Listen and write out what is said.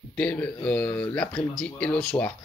L'après-midi et le soir.